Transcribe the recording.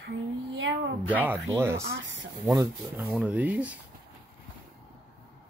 Yellow. God bless. Awesome. One of these?